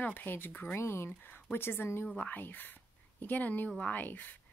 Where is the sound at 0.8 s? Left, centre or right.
Left.